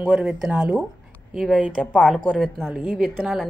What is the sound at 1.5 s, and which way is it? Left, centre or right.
A woman's voice, centre.